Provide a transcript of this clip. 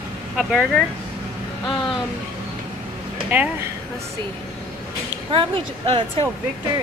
A burger. Let's see. Probably tell Victor.